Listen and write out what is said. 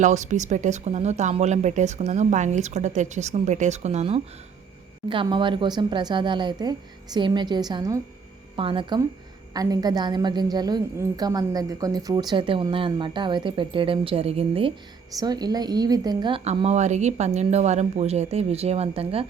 Blouse piece పెట్టేసుకున్నాను, తాంబూలం పెట్టేసుకున్నాను, బ్యాంగిల్స్ కూడా తెచ్చేసుకుని పెట్టేసుకున్నాను. ఇంకా అమ్మవారి కోసం ప్రసాదాలు అయితే సేమియా చేశాను, పానకం అండ్ ఇంకా దానిమ్మ గింజలు, ఇంకా మన దగ్గర కొన్ని ఫ్రూట్స్ అయితే ఉన్నాయన్నమాట, అవైతే పెట్టేయడం జరిగింది. సో ఇలా ఈ విధంగా అమ్మవారికి 12వ వారం పూజ అయితే విజయవంతంగా.